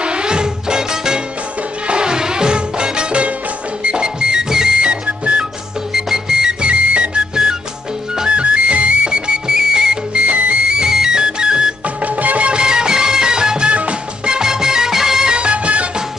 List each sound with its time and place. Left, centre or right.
0.0 s music: right
5.0 s music: right
6.0 s music: centre
6.6 s whistle: right
8.4 s music: right
9.0 s whistle: centre
10.7 s music: centre
12.0 s music: right
12.5 s music: centre
13.7 s music: right
14.3 s music: centre
15.3 s music: right